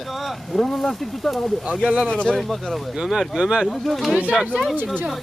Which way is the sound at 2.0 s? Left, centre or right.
Left.